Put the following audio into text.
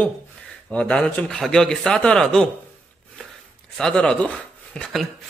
나는 좀 가격이 싸더라도 나는.